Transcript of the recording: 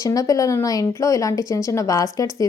చిన్నపిల్లలున్న ఇంట్లో ఇలాంటి చిన్న చిన్న బాస్కెట్స్.